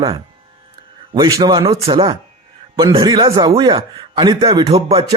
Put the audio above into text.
वैष्णवानो चला, पंढरीला जाऊया आणि त्या विठोबाच्या.